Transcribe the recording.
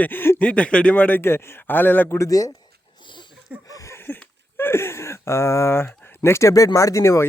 ನೀಟಾಗಿ ರೆಡಿ ಮಾಡೋಕ್ಕೆ ಹಾಲೆಲ್ಲ ಕುಡ್ದು ನೆಕ್ಸ್ಟ್ ಅಪ್ಡೇಟ್ ಮಾಡ್ತೀನಿ. ಇವಾಗ.